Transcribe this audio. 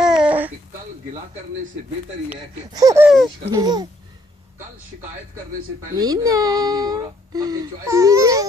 कि कल गिला करने से बेहतर ही है कि होश करना। कल शिकायत करने से पहले कि मेरा काम नहीं हो रहा, अपनी चॉइस।